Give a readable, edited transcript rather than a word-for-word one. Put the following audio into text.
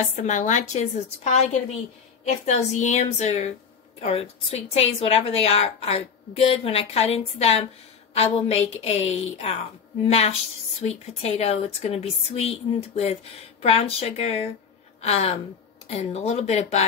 Rest of my lunches, it's probably going to be, if those yams or sweet potatoes, whatever they are, are good when I cut into them, I will make a mashed sweet potato. It's going to be sweetened with brown sugar and a little bit of butter.